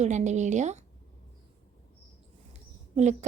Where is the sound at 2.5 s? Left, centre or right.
Right.